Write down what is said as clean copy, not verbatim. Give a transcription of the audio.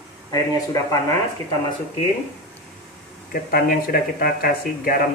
Airnya sudah panas, kita masukin ketan yang sudah kita kasih garam.